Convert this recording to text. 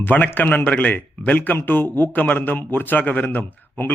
வணக்கம் நண்பர்களே, welcome to ஊக்கமருந்தும் உற்சாக விருந்தும்.